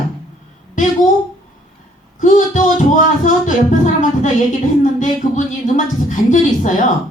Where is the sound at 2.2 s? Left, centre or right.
Left.